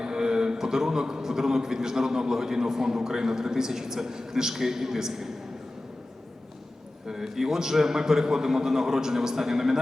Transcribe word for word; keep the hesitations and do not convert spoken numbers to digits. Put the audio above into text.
Подарунок, подарунок від Міжнародного благодійного фонду «Україна три тисячі» – це книжки і диски. І отже, ми переходимо до нагородження в останній номінації.